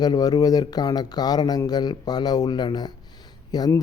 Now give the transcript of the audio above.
வருவதற்கான காரணங்கள் பல உள்ளன. எந்த.